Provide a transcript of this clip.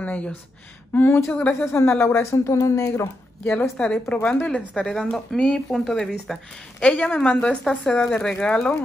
Ellos. Muchas gracias, Ana Laura. Es un tono negro. Ya lo estaré probando y les estaré dando mi punto de vista. Ella me mandó esta seda de regalo.